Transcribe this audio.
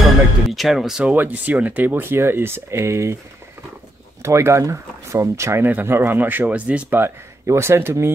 Welcome back to the channel. So what you see on the table here is a toy gun from China. If I'm not wrong, I'm not sure what's this, but it was sent to me.